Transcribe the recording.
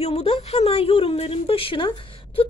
Da hemen yorumların başına.